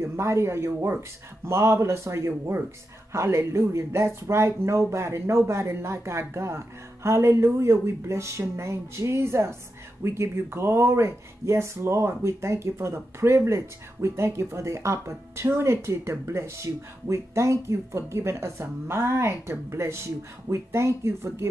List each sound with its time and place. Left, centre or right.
0.0 s speech: right